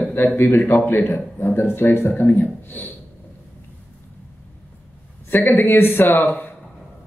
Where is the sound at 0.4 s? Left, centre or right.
Left.